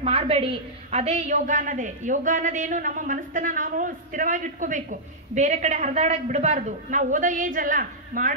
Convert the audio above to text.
ಮಾಡಬೇಡಿ. ಅದೇ ಯೋಗ ಅನ್ನೋದೇ. ಯೋಗ ಅನ್ನೋದೇನು, ನಮ್ಮ ಮನಸ್ಸನ್ನ ನಾವು ಸ್ಥಿರವಾಗಿ ಇಟ್ಕೋಬೇಕು, ಬೇರೆ ಕಡೆ ಹರಿದಾಡಕ್ ಬಿಡಬಾರ್ದು. ನಾವು ಓದೋ ಏಜ್ ಅಲ್ಲ. ಮಾಡ.